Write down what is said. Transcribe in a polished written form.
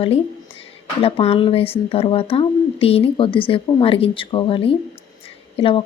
ఇలా పాలను వేసిన తర్వాత టీని కొద్దిసేపు మరిగించుకోవాలి. ఇలా.